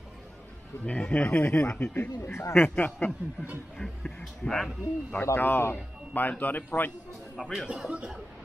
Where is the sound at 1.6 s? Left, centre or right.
Left.